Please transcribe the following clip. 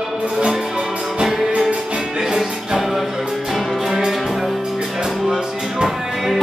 Necesitaba que me cuenta que tanto así no es.